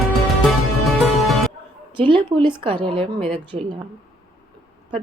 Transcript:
జిల్లా పోలీస్ కార్యాలయం, మెదక్ జిల్లా.